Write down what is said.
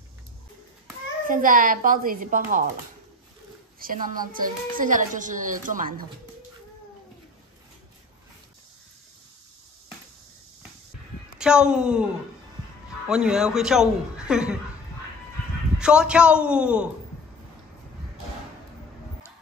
现在包子已经包好了，先让它蒸，剩下的就是做馒头。跳舞，我女儿会跳舞，说跳舞。